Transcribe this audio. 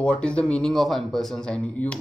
What is the meaning of ampersand sign?